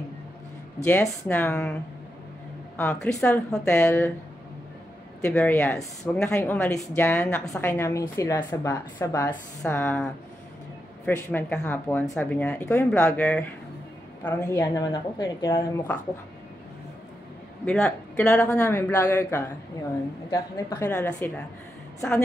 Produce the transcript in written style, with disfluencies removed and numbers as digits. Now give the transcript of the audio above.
Jess ng Crystal Hotel Tiberias. Huwag na kayong umalis dyan. Nakasakay namin sila sa bus sa freshman kahapon. Sabi niya, ikaw yung vlogger. Parang nahiya naman ako. Kaya kilala ng mukha ko. Kilala ka namin, vlogger ka. Yun. Nagpakilala sila. Sa kanila.